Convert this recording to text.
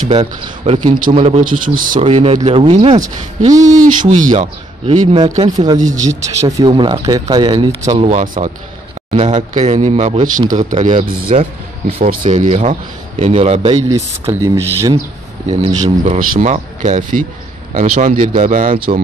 الشباك، ولكن نتوما الا بغيتو توسعوا يعني هاد العوينات غير شوية، غير ما كان في غادي تجي تحشى فيهم العقيقة يعني حتى الوسط. أنا هكا يعني ما بغيتش نضغط عليها بزاف، نفورسي عليها، يعني راه باين لي السقل اللي من الجنب، يعني من جنب الرشمه كافي. أنا شنو غندير دابا؟ هانتوما.